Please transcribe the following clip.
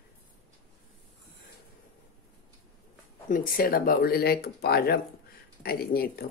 മിക്സിയുടെ ബൗളിലേക്ക് പഴം അരിഞ്ഞിട്ടു.